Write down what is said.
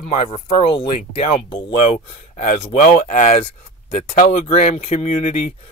My referral link down below, as well as the Telegram community.